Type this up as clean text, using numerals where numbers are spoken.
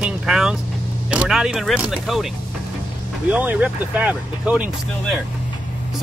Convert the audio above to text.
Pounds, and we're not even ripping the coating. We only ripped the fabric. The coating's still there.